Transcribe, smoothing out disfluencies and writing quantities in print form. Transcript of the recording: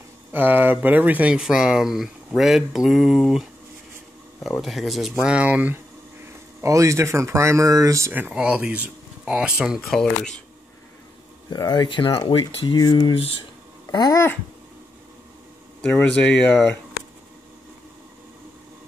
But everything from red, blue, what the heck is this, brown, all these different primers, and all these awesome colors that I cannot wait to use. Ah! There was a